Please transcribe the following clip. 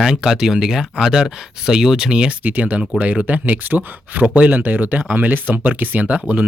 Bank ಖಾತೆಯೊಂದಿಗೆ ಆಧಾರ್ ಸಂಯೋಜನೆಯ ಸ್ಥಿತಿ ಅಂತಲೂ ಕೂಡ ಇರುತ್ತೆ. ನೆಕ್ಸ್ಟು ಪ್ರೊಫೈಲ್ ಅಂತ ಇರುತ್ತೆ. ಆಮೇಲೆ ಸಂಪರ್ಕಿಸಿ ಅಂತ ಒಂದು.